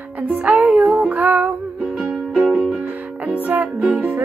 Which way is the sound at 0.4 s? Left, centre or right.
Right.